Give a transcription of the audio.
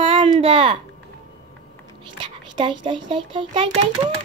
Anda. Ahí está, ahí está, ahí está, ahí está, ahí está, ahí está, ahí está.